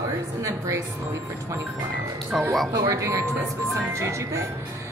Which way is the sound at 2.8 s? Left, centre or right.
Right.